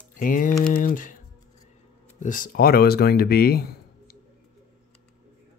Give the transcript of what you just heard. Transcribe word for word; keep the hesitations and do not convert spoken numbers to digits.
And this auto is going to be